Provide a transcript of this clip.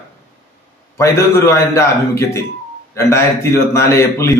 പൈതൃകം ഗുരുവായൂരിന്റെ ആഭിമുഖ്യത്തിൽ 2024 ഏപ്രിൽ.